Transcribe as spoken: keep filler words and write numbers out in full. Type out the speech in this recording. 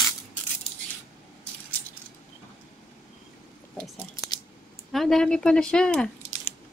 Ito pa isa. Ah, dami pala siya.